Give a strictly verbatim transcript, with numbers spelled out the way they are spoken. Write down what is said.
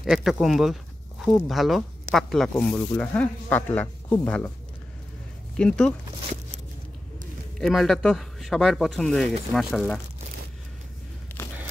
একটা কম্বল খুব ভালো, পাতলা কম্বলগুলো, হ্যাঁ পাতলা, খুব ভালো। কিন্তু এই মালটা তো সবার পছন্দ হয়ে গেছে মাশাআল্লাহ।